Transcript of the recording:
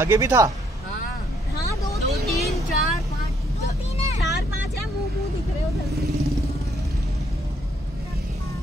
आगे भी था। हाँ, 2 3 4 5 2 3 4 5 है, मुंह मुंह दिख रहे हो उधर से।